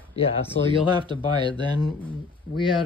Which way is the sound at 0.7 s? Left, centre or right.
Centre.